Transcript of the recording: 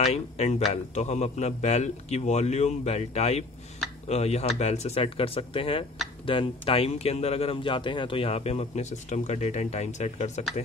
Time and bell, तो हम अपना बेल की volume, bell type यहाँ बेल से सेट कर सकते हैं। Then time के अंदर अगर हम जाते हैं तो यहाँ पे हम अपने सिस्टम का date and time set कर सकते हैं।